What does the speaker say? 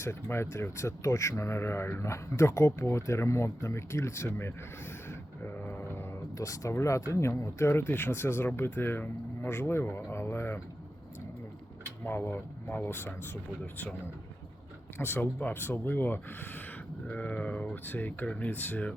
Метрів це точно нереально. Докопувати ремонтними кільцями, доставляти. Ні, ну, теоретично це зробити можливо, але, ну, мало сенсу буде в цьому. Особливо в цій криниці.